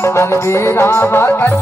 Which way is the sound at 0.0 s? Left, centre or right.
Left.